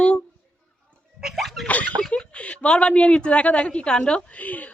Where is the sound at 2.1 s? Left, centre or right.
Centre.